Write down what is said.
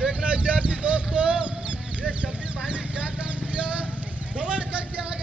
देखना विद्यार्थी दोस्तों, ये शब्बीर भाई ने क्या काम किया, दौड़ करके आगे।